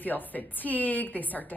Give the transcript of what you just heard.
Feel fatigued, they start to